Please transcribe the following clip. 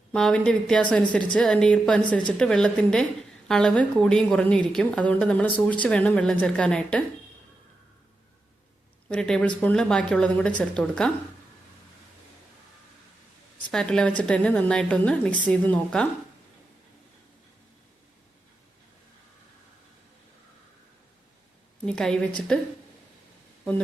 മാവിന്റെ വ്യത്യാസം അനുസരിച്ച്, അതിന്റെ ഈർപ്പം അനുസരിച്ചിട്ട് വെള്ളത്തിന്റെ അളവ് കൂടിയും കുറഞ്ഞും ഇരിക്കും. അതുകൊണ്ട് നമ്മൾ സൂക്ഷിച്ച് വേണം വെള്ളം ചേർക്കാനായിട്ട്. ഒരു ടേബിൾ സ്പൂണിൽ ബാക്കിയുള്ളതും കൂടെ ചേർത്ത് കൊടുക്കാം. സ്പാറ്റുല വെച്ചിട്ട് തന്നെ നന്നായിട്ടൊന്ന് മിക്സ് ചെയ്ത് നോക്കാം. ഇനി കൈ വെച്ചിട്ട് ഒന്ന്